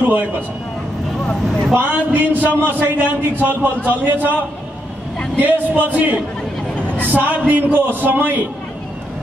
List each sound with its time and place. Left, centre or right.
0.0 s a man's voice: right
1.7 s a man's voice: right
5.4 s a man's voice: right
7.2 s a man's voice: right